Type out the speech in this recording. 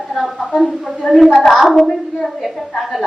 ಅವ್ರ ಪಕ್ಕ ನಿಂತ್ಕೊಳ್ತೀರಾ, ನಿಮ್ಗೆ ಅದು ಆ ಮೂಮೆಂಟ್ಗೆ ಅದು ಎಫೆಕ್ಟ್ ಆಗಲ್ಲ.